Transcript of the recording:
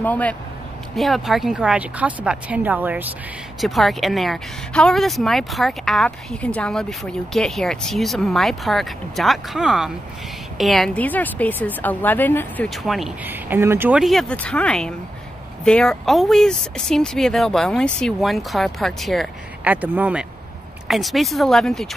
Moment. They have a parking garage. It costs about $10 to park in there. However, this MyPark app you can download before you get here. It's use mypark.com. And these are spaces 11 through 20. And the majority of the time, they are always seem to be available. I only see one car parked here at the moment. And spaces 11 through